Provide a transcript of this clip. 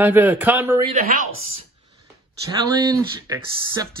Time to KonMari the house. Challenge accepted.